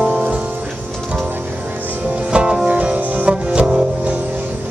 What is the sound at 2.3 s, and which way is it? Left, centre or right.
Music, right.